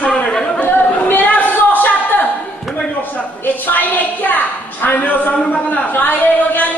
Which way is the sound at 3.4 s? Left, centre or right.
Left.